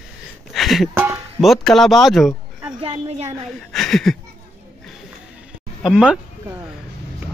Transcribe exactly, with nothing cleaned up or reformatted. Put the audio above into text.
बहुत कलाबाज हो। अब जान में जान आई। अम्मा।